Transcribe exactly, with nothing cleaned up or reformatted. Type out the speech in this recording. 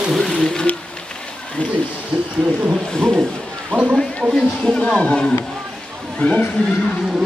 Nog steeds zit Rummel. Maar er komt opeens komt een aanval hier. Voor ons nu gezien.